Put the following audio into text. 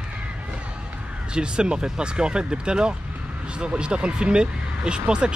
J'ai le seum en fait, parce qu'en fait depuis tout à l'heure, j'étais en train de filmer et je pensais que